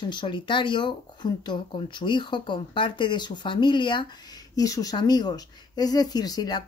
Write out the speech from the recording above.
En solitario, junto con su hijo, con parte de su familia y sus amigos. Es decir, si la